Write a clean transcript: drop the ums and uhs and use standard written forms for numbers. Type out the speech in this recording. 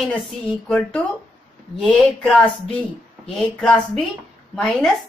Minus C equal to A cross B, A cross B minus.